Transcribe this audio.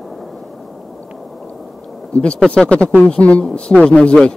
Без подсака такую сложно взять.